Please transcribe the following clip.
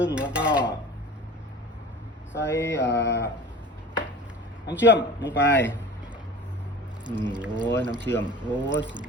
แล้วก็ ใส่ น้ำเชื่อมลงไป โอ้ยน้ำเชื่อมโอ้ยสุด